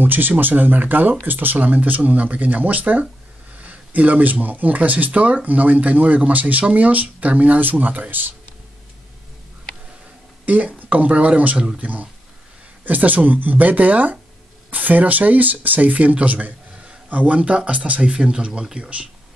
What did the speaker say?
Muchísimos en el mercado, estos solamente son una pequeña muestra. Y lo mismo, un resistor 99,6 ohmios, terminales 1 a 3. Y comprobaremos el último. Este es un BTA 06600B. Aguanta hasta 600 voltios.